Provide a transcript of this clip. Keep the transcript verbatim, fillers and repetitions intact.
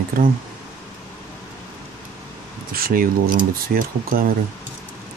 Экран. Шлейф должен быть сверху камеры.